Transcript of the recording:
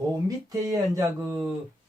그 밑에에 이제 그